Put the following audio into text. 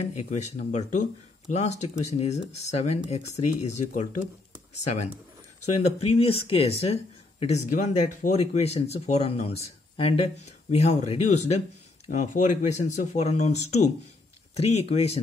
Equation number 2. Last equation is 7x3 is equal to 7. So in the previous case, it is given that 4 equations, 4 unknowns, and we have reduced 4 equations, 4 unknowns to 3 equations.